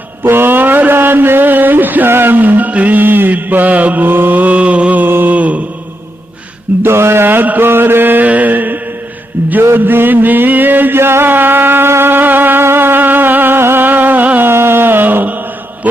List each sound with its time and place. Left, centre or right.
0.2 s mantra: right
6.8 s mantra: right
9.7 s a sound: right
14.5 s mantra: right